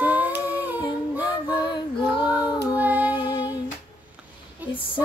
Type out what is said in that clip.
And never go away. It's